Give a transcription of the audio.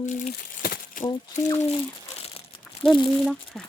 โอเค รุ่นนี้เนาะค่ะ